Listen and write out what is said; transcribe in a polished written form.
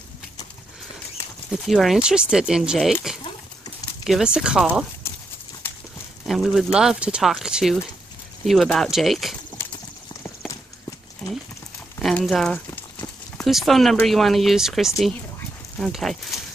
If you are interested in Jake, give us a call, and we would love to talk to you about Jake. Okay. And whose phone number you want to use, Christy? Either one. Okay.